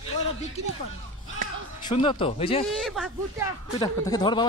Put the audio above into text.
ওরা বিক্রি করে। সুন্দর তো, এই যে। দেখো, দেখে ধর বাবা।